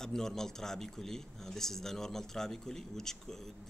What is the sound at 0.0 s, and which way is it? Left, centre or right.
Speech, centre.